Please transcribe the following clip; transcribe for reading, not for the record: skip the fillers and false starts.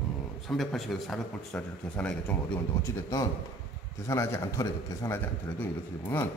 380에서 400V짜리를 계산하기가 좀 어려운데 어찌됐든 계산하지 않더라도 이렇게 보면.